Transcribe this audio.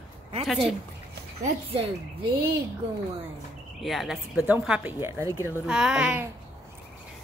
Touch it. That's a big one. Yeah, but don't pop it yet. Let it get a little. Hi.